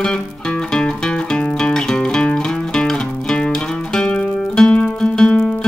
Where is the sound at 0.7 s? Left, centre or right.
Centre.